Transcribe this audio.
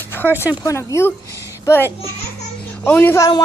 person point of view, but only if I don't want.